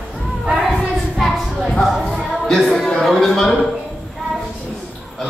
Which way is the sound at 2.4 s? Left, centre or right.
Centre.